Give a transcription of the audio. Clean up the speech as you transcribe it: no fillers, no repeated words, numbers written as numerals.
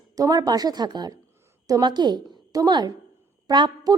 তোমার পাশে থাকার, তোমাকে তোমার প্রাপ্য।